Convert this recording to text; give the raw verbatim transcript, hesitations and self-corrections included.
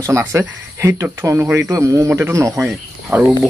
আছে, সেই তথ্য অনুসৰিতো মোৰ মতেতো নহয়। আৰু।